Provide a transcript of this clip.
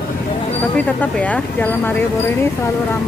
Tapi tetap ya, Jalan Malioboro ini selalu ramai.